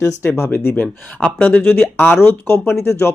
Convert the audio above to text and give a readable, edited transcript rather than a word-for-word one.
ডিটেলসটা এভাবে দিবেন। আপনাদের যদি আরও কোম্পানিতে জব